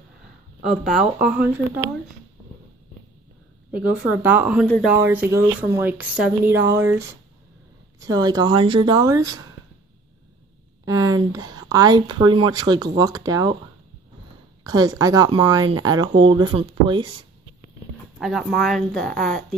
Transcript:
about $100. They go for about $100. They go from like $70 to like $100. And I pretty much like lucked out because I got mine at a whole different place. I got mine at the